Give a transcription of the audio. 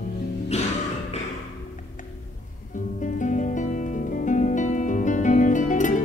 (no speech)